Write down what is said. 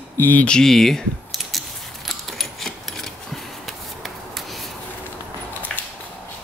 EG.